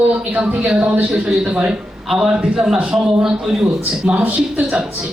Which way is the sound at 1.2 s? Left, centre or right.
Right.